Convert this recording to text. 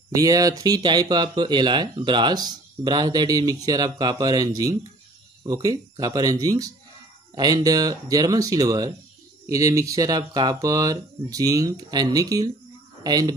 There are three type of alloy: brass, that is mixture of copper and zinc, okay, copper and zinc, and German silver is a mixture of copper, zinc and nickel, and